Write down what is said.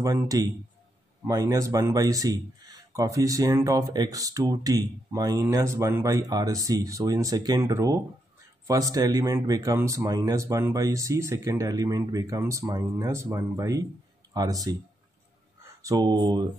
1t minus 1 by c, coefficient of x2t minus 1 by rc. So in second row, first element becomes minus 1 by c, second element becomes minus 1 by rc. So